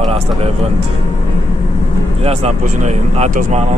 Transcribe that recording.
Asta de vânt. Din asta am pus și noi în Atos.